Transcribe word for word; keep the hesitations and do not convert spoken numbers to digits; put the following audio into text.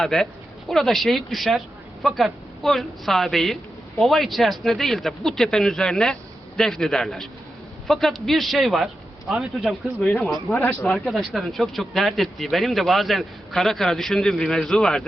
Sahabe burada şehit düşer. Fakat o sahabeyi ova içerisinde değil de bu tepenin üzerine defnederler. Fakat bir şey var. Ahmet Hocam kızmayın ama Maraşlı arkadaşların çok çok dert ettiği, benim de bazen kara kara düşündüğüm bir mevzu vardı.